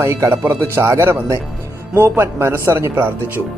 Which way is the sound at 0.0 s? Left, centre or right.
Right.